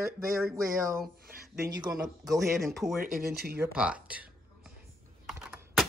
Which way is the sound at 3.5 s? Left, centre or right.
Centre.